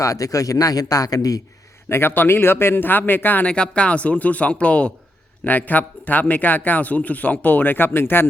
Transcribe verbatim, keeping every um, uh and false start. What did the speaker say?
อาจจะเคยเห็นหน้าเห็นตากันดีนะครับตอนนี้เหลือเป็น Tarp Mega นะครับ เก้าศูนย์ศูนย์สอง Pro นะครับ Tarp Mega เก้าศูนย์ศูนย์สอง Pro นะครับหนึ่งแท่น